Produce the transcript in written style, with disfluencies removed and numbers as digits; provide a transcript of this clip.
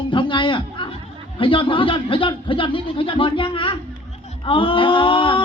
ทำไงอ่ะ ขย้อนขย้อนขย้อนขย้อนนิดนึงขย้อน หมดยังคะ โอ้ หมดแล้ว